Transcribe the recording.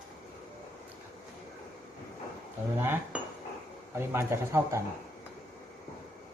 ดูนะ ปริมาณจะเท่ากัน